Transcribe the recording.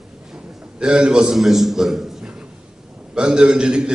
Değerli basın mensupları, ben de öncelikle